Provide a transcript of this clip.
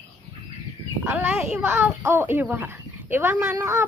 Oleh iwak, oh iwak. Iwak manuk.